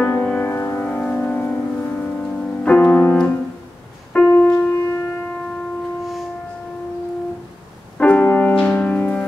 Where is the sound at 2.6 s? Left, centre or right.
Centre.